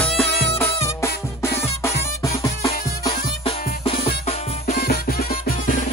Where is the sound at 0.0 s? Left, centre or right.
Centre.